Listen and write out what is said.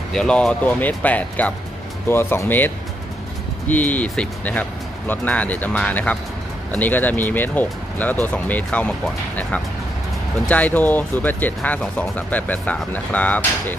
เดี๋ยวรอตัวเมตร8กับตัว 2 เมตร 20 นะครับล็อตหน้าเดี๋ยวจะมานะครับ ตอนนี้ก็จะมีเมตร6แล้วก็ตัว 2 เมตรเข้ามาก่อนนะครับ สนใจโทร 0875223883 นะครับ โอเค